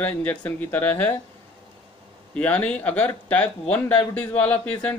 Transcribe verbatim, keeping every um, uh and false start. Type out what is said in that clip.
Injection की तरह है। यानी अगर type one diabetes वाला पेशेंट।